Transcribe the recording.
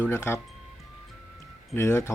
นะครับ เนื้อท